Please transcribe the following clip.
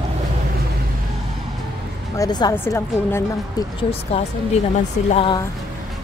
Maganda sana silang kunan ng pictures kaso hindi naman sila.